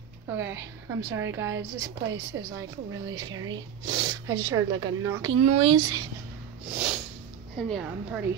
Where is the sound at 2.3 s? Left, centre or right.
Right.